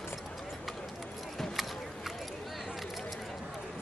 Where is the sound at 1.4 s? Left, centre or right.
Centre.